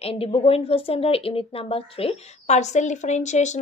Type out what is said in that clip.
And Dibrugarh University under unit number 3, partial differentiation.